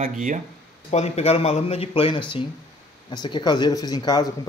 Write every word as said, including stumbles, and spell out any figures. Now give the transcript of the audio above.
Na guia. Vocês podem pegar uma lâmina de plana assim. Essa aqui é caseira, eu fiz em casa com